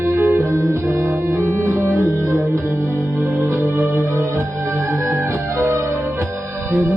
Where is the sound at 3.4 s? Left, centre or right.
Right.